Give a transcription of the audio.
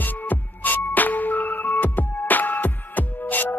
(no speech)